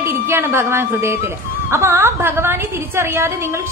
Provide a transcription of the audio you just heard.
ഇരിക്കുകയാണ് ഭഗവാൻ ഹൃദയത്തില്. അപ്പൊ ആ ഭഗവാനെ തിരിച്ചറിയാതെ നിങ്ങൾ